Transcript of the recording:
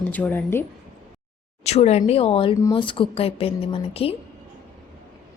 చూడండి, almost cook అయిపోయింది మనకి.